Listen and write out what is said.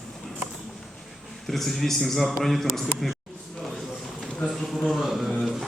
38 за. Прийнято. Наступний. Наказ прокурора.